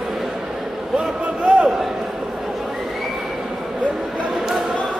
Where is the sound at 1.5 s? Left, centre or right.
Right.